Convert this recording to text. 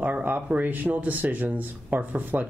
Our operational decisions are for flood